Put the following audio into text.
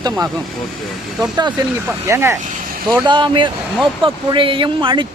சுத்தமாகும். Okay okay. தொட்டா சினுங்கி ஏங்க தொடாமே மோப்ப குழையையும்.